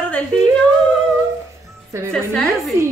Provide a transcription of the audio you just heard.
Del dia. Se ve Você serve?